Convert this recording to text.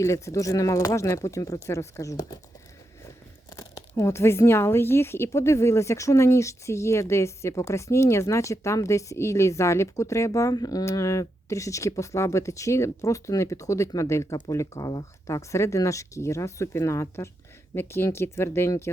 Це дуже немаловажно, я потім про це розкажу. От, ви зняли їх і подивились, якщо на ніжці є десь покраснення, значить, там десь или заліпку треба трішечки послабити, чи просто не підходить моделька по лекалах. Так, середина шкіра, супінатор, м'якенький, тверденький.